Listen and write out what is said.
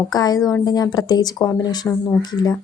ആയതുകൊണ്ട് ഞാൻ പ്രത്യേകിച്ച് കോമ്പിനേഷനൊന്നും നോക്കിയില്ല.